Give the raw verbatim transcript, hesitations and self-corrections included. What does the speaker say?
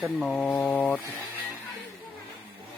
กันหมด